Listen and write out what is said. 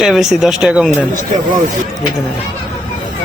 বেশি 10 টাকা কম দেন।